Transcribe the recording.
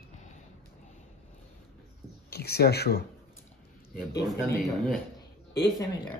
O que você achou? É bom também, não é? Esse é melhor.